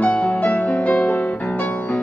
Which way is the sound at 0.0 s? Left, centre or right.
Left.